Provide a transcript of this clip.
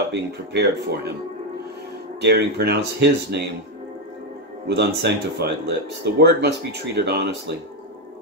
Being prepared for him, daring pronounce his name with unsanctified lips. The word must be treated honestly.